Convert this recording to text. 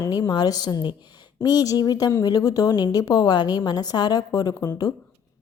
మారుస్తుంది. మీ జీవితం వెలుగుతో నిండిపోవాలని మనసారా కోరుకుంటూ.